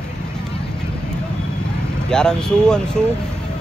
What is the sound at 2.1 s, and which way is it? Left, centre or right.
Speech, centre.